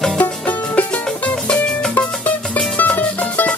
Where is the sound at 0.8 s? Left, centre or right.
Left.